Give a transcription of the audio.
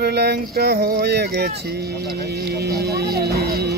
ল্যাংটা হয়ে গেছি।